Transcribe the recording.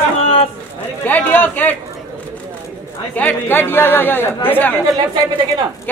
Cat here, cat. Cat, cat, yeah. Left side में देखिए ना।